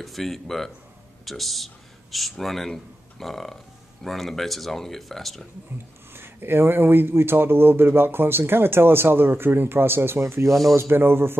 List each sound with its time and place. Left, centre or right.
0.0 s speech: centre
6.1 s speech: right
10.2 s speech: right
10.5 s speech: centre
10.8 s speech: right